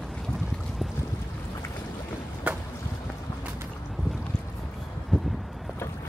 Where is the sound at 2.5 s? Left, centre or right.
Centre.